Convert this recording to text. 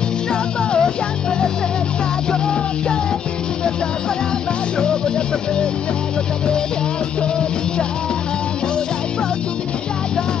No voy a perder una gota de mi libertad para amar, no voy a perder una gota de mi autoridad moral por tu mirada.